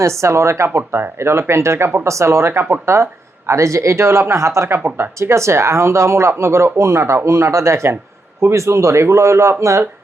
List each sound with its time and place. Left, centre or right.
0.0 s speech: right
0.8 s speech: right